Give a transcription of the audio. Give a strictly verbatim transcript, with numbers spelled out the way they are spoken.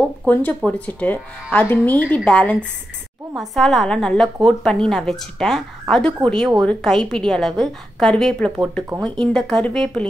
கொஞ்சம் பொரிச்சிட்டு அது மீதி பேலன்ஸ் இப்போது மசாலாலாம் நல்லா கோட் பண்ணி நான் வச்சுட்டேன். அது கூடயே ஒரு கைப்பிடி அளவு கருவேப்பிலை போட்டுக்கோங்க. இந்த கருவேப்பிலை.